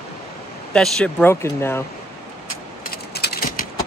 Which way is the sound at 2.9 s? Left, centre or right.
Left.